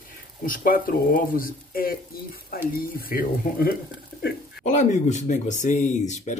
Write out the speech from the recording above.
Com os 4 ovos é infalível. Olá, amigos, tudo bem com vocês? Espero